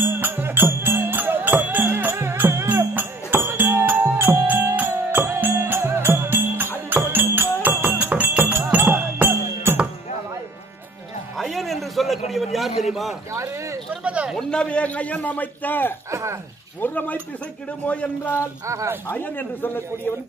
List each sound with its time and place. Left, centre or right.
0.0 s music: right
5.6 s music: right
11.3 s a sound: centre
13.3 s a sound: right
14.0 s a sound: right
14.5 s a man's voice: centre
16.1 s speech: right
16.8 s a man's voice: left
19.0 s speech: left